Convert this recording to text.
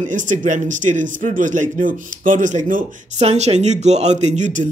Instagram instead. And Spirit was like, no, God was like, no, Sunshine, you go out there and you deliver.